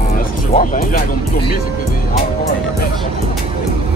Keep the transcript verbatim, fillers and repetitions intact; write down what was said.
That's a swap, ain't You're not gonna, you gonna miss it because all the cars are back.